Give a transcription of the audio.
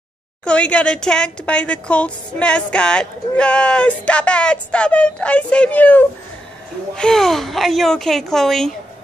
Chloe got attacked by the Colts mascot. Stop it, stop it, I save you. Are you okay, Chloe?